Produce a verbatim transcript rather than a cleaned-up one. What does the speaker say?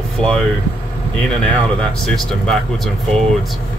Flow in and out of that system backwards and forwards.